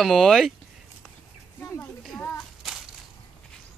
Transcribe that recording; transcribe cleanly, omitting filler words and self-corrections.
Moy.